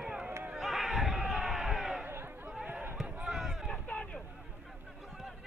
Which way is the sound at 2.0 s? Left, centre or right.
Right.